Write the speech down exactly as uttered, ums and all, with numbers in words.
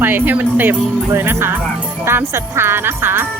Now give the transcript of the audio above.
ไปให้มันเต็มเลยนะคะ ตามศรัทธานะคะ